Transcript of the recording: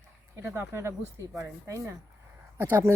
এটা তো আপনারা বুঝতেই পারেন, তাই না? আচ্ছা, আপনি।